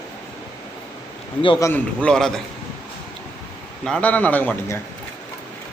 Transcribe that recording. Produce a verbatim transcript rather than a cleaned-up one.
அங்கே உட்காந்துட்டு உள்ளே வராத. நடனா நடக்க மாட்டேங்கிறேன்.